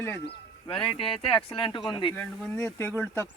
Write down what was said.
లేదు. వెరైటీ అయితే ఎక్సలెంట్గా ఉంది. ఎక్సలెంట్గా ఉంది, తెగుళ్ళు తక్కువ.